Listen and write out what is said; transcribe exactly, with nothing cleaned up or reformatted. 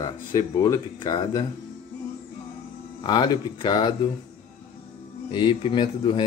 Cebola picada, alho picado e pimenta do reino.